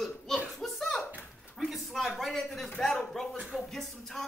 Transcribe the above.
Good looks. What's up? We can slide right after this battle, bro. Let's go get some tacos.